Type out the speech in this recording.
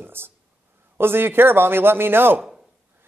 Listen, if you care about me, let me know.